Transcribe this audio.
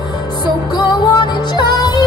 So go on and try.